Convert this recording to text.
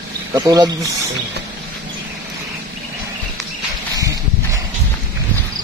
Katulad.